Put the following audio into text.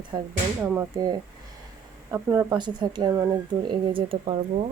থাকবেন। আমাকে আপনারা পাশে থাকলে আমি অনেক দূর এগিয়ে যেতে পারবো।